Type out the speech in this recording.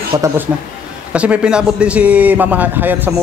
Patapos na. Kasi may pinabot din si Mama Hayat sa.